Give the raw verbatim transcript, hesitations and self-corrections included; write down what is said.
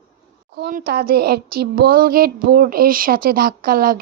তখন তাদের একটি বল গেট বোর্ড এর সাথে ধাক্কা লাগে।